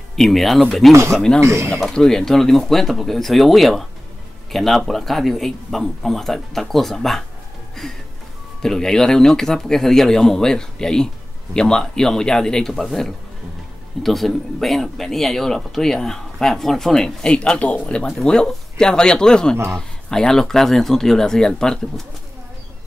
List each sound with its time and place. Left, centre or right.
0.1 s speech: centre
1.4 s speech: right
1.7 s speech: centre